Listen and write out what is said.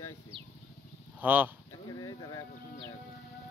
হ্যাঁ।